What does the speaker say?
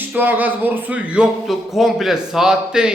Hiç doğalgaz borusu yoktu. Komple saatten.